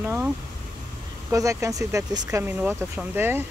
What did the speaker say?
Know, because I can see that it's coming water from there.